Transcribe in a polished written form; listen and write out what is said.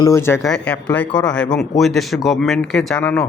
ওই জায়গায় অ্যাপ্লাই করা হয় এবং ওই দেশের গভর্নমেন্টকে জানানো।